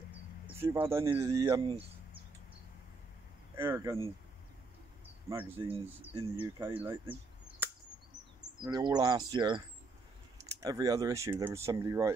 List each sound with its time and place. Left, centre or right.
0.1 s speech: centre
3.5 s speech: centre
5.3 s speech: centre
5.7 s speech: right
6.4 s speech: centre
8.6 s speech: centre